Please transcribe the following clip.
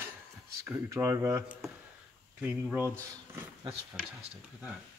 Screwdriver, cleaning rods. That's fantastic. Look at that.